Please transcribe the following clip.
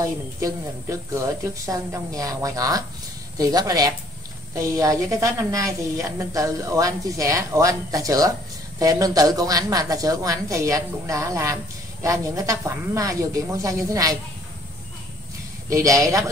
Mình trưng mình trước cửa, trước sân, trong nhà, ngoài ngõ thì rất là đẹp. Thì với cái Tết năm nay thì anh Minh Tự, anh chia sẻ, anh trà sữa, thì anh Minh Tự của anh mà trà sữa của anh thì anh cũng đã làm ra những cái tác phẩm vừa kiện bonsai như thế này thì để đáp.